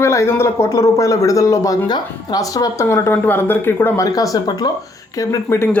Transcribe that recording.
500 కోట్ల రూపాయల విడుదలలో భాగంగా రాష్ట్ర వ్యాప్తంగా ఉన్నటువంటి వారందరికీ కూడా మరి కాసేపట్లో కేబినెట్ మీటింగ్.